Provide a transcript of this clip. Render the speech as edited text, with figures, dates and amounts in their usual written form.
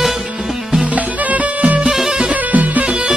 (no speech)